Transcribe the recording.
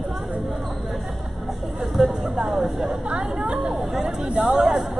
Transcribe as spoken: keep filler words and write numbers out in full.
It was fifteen dollars though. I know. Fifteen dollars?